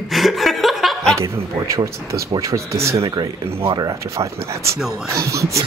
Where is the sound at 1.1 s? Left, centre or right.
Right.